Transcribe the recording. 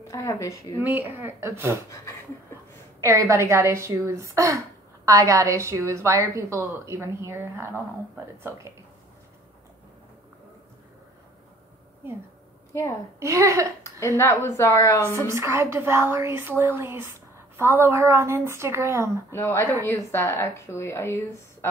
I have issues. Meet her. Everybody got issues. I got issues. Why are people even here? I don't know, but it's okay. Yeah. Yeah. And that was our, Subscribe to Valerie's Lilies. Follow her on Instagram. No, I don't use that, actually. I use